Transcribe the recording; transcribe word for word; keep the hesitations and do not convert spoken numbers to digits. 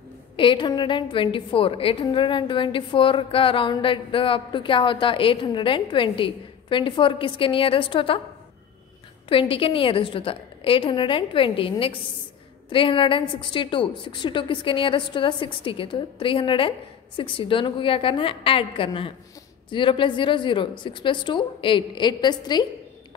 Eight hundred and twenty four eight hundred and twenty four का rounded up to क्या होता? Eight hundred and twenty. Twenty four किसके nearest होता? Twenty के nearest होता। Eight hundred and twenty. Next three hundred and sixty two. Sixty two किसके nearest होता? Sixty के, तो three hundred and sixty. दोनों को क्या करना है? ऐड करना है। Zero plus zero zero, six plus two eight, eight plus three.